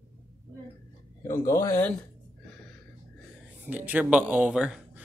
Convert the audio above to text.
Yo, go ahead. Get your butt over.